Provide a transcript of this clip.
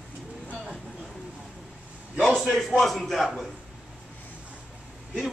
Yosef wasn't that way. He